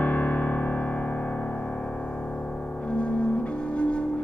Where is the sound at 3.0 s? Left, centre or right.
Centre.